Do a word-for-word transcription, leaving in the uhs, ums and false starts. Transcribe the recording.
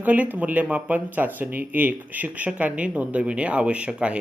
संकलित मूल्यमापन चाचणी एक शिक्षकांनी नोंदविणे आवश्यक आहे.